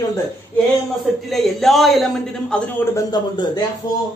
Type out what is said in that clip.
ഉണ്ട്. എ എന്ന സെറ്റിലെ എല്ലാ എലമെന്റിനും അതിനോട് ബന്ധമുണ്ട്. Therefore,